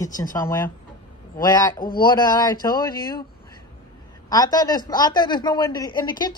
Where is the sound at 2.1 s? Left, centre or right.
Centre.